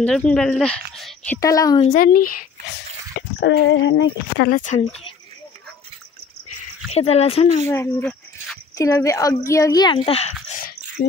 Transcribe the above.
रोप्ने बेला त खेताला हुन्छ नि, खेताला छन्, खेताला छन्। अब हाम्रो तिलक अघि अघि हामी त।